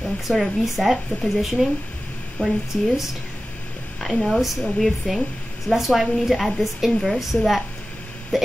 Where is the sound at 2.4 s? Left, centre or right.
Left.